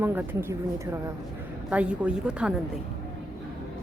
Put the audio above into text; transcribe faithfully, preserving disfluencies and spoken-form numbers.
같은 기분이 들어요. 나 이거 이거 타는데.